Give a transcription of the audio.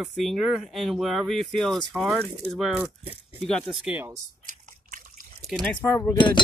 Finger, and wherever you feel is hard is where you got the scales. Okay, next part we're gonna